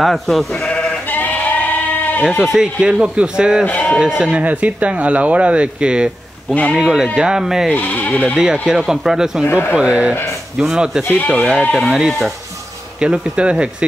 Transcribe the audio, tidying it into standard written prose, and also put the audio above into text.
Lazos. Eso sí, ¿qué es lo que ustedes se necesitan a la hora de que un amigo les llame y les diga quiero comprarles un grupo de un lotecito, ¿verdad?, de terneritas? ¿Qué es lo que ustedes exigen?